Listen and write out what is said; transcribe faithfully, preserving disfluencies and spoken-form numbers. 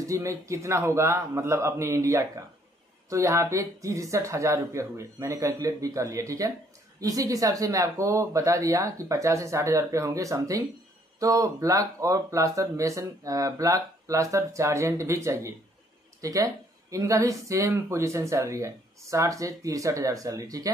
में कितना होगा, मतलब अपने इंडिया का, तो यहाँ पे तिरसठ हजार रुपये हुए, मैंने कैलकुलेट भी कर लिया, ठीक है। इसी के हिसाब से मैं आपको बता दिया कि पचास से साठ हजार रुपये होंगे समथिंग। तो ब्लॉक और plaster mason, block plaster sergeant भी चाहिए, ठीक है। इनका भी same position salary है, साठ से तिरसठ हजार सैलरी, ठीक है।